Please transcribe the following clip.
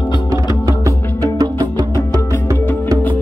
(no speech)